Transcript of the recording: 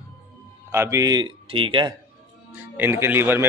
अभी ठीक है, इनके लीवर में।